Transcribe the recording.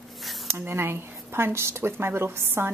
And then I punched with my little sun.